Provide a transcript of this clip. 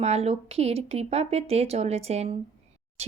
মা লক্ষ্মীর কৃপা পেতে চলেছেন।